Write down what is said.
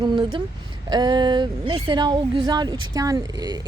Yorumladım. Mesela o güzel üçgen.